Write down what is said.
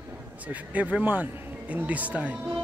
So if every man in this time